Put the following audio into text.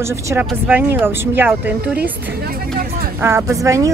Уже вчера позвонила, в общем, Ялта интурист. Позвонила.